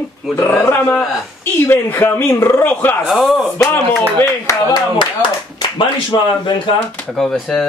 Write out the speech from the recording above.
Rama y Benjamín Rojas. ¡Vamos, Benja, vamos! מה נשמע, בנחה? הכל בסדר.